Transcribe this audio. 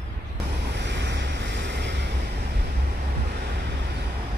(no speech)